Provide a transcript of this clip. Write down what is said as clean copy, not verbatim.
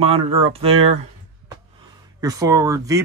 Monitor up there, your forward V.